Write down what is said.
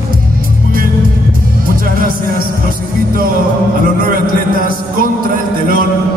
Muy bien, muchas gracias. Los invito a los 9 atletas contra el telón.